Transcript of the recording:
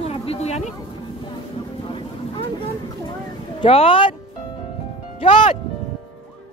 عم بيضوا يعني؟ John! John!